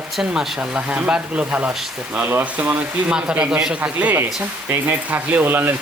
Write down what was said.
পাচ্ছেন মাশাআল্লাহ। হ্যাঁ, বাটগুলো ভালো আসছে। ভালো আসছে মানে কি, মাথাটা দর্শক দেখতে পাচ্ছেন। প্রেগনেন্ট থাকলে ওলানের।